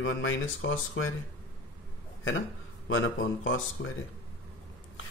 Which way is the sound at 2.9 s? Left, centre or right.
Left.